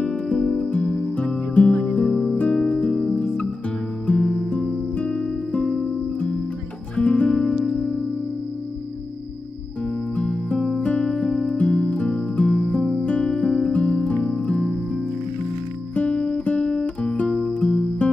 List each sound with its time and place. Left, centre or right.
0.0 s music: left
0.7 s music: left
7.0 s music: left
7.3 s music: centre
10.1 s music: left
17.6 s music: left